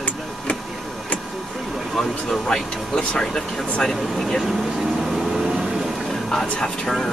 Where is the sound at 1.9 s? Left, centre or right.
Centre.